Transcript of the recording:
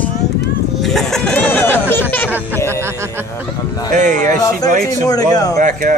Yeah, I'm not. Hey, as she lights them, blow them back out.